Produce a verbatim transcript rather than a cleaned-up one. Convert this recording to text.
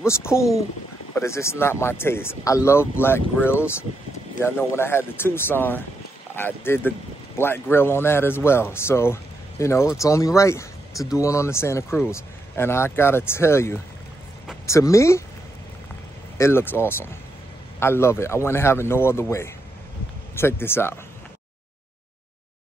It was cool, but it's just not my taste. I love black grills. Yeah, I know when I had the Tucson, I did the black grill on that as well. So, you know, it's only right to do it on the Santa Cruz. And I gotta tell you, to me, it looks awesome. I love it. I wouldn't have it no other way. Check this out.